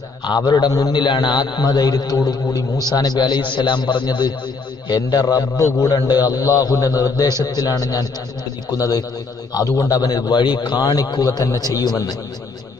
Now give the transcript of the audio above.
അവരുടെ മുന്നിലാണ് ആത്മധൈര്യത്തോടു കൂടി മൂസാ നബി അലൈഹിസ്സലാം പറഞ്ഞത്, എന്റെ റബ്ബ് കൂടെ ഉണ്ട്, അള്ളാഹുവിന്റെ നിർദ്ദേശത്തിലാണ് ഞാൻ നിൽക്കുന്നത്, അതുകൊണ്ട് അവന് വഴി കാണിക്കുക തന്നെ ചെയ്യുമെന്ന്.